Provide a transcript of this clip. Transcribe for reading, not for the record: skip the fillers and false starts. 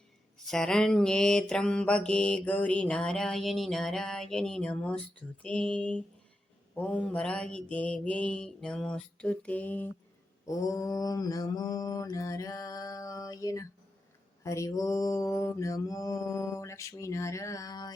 சரண்யே த்ரம்பகே கௌரி நாராயணி நாராயணி நமோஸ்துதே. ஓம் வராகி தேவியை நமோஸ்துதே. ஓம் நமோ நாராயண. ஹரி ஓம் நமோ லக்ஷ்மி நாராயண.